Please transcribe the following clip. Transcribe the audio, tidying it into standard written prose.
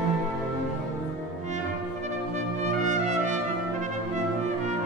(no speech)